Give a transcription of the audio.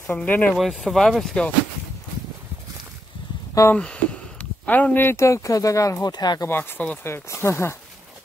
From dinner was survivor skills. I don't need it though, because I got a whole tackle box full of hooks.